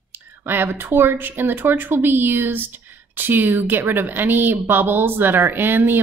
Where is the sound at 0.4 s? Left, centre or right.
Right.